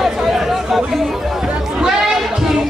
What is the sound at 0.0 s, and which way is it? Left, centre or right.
Chatter, centre.